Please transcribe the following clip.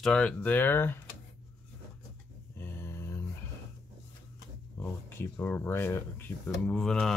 Start there, and we'll keep it moving on.